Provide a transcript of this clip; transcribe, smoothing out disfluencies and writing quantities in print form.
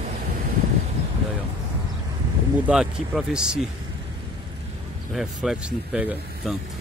Aí, ó. Vou mudar aqui para ver se o reflexo não pega tanto.